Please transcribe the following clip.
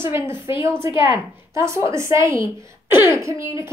Are in the field again. That's what they're saying. Communication.